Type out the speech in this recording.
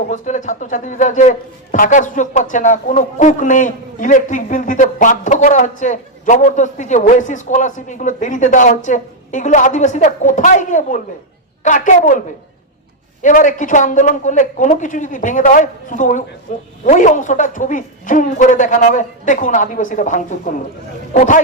হোস্টেলে ছাত্রছাত্রীরা যে থাকার সুযোগ পাচ্ছে না, কোনো কুক নেই, ইলেকট্রিক বিল দিতে বাধ্য করা হচ্ছে জবরদস্তি, যে ওয়েসি স্কলারশিপ এগুলো দেরিতে দেওয়া হচ্ছে, এগুলো আদিবাসীরা কোথায় গিয়ে বলবে, কাকে বলবে? এবারে কিছু আন্দোলন করলে কোনো কিছু যদি ভেঙে দেওয়া হয়, শুধু ওই অংশটা ছবি জুম করে দেখানো হবে, দেখুন আদিবাসীরা ভাঙচুর করলো। কোথায়?